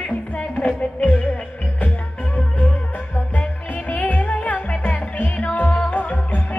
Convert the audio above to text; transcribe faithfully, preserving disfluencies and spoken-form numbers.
แทรกไปเป็นเดือน ก็แต่งปีนี้แล้วยังไปแต่งปีโน้น